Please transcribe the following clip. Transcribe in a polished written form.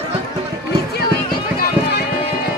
নিচে হয়ে গেছে।